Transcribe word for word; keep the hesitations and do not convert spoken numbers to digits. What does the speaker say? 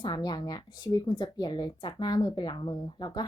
สามอย่างเนี้ยชีวิตคุณจะเปลี่ยนเลยจากหน้ามือเป็นหลังมือแล้วก็